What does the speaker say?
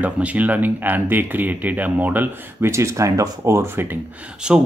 Of machine learning, and they created a model which is kind of overfitting. So